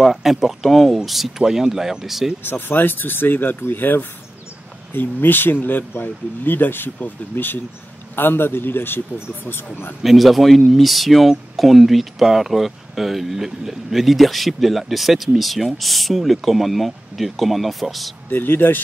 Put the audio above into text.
Important aux citoyens de la RDC. Suffice to say that we have a mission led by the leadership of the mission under the leadership of the force command. Mais nous avons une mission conduite par le leadership de cette mission sous le commandement du commandant force. The leadership.